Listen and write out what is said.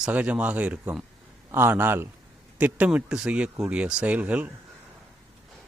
சகஜமாக இருக்கும். ஆனால் திட்டமிட்டு செய்யக்கூடிய செயல்கள்.